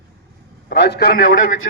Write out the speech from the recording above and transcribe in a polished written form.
राजकारण एवढ्या विचित्र.